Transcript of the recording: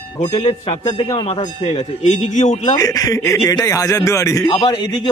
হোটেলের স্ট্রাকচার দেখে আমার মাথা খেয়ে গেছে। এই দিক দিয়ে উঠলাম, এটাই হাজারদুয়ারি। আবার এদিকে।